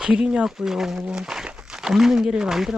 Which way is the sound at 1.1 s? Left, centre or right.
Right.